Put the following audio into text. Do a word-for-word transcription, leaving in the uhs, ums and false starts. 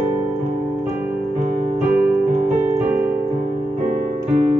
(no speech)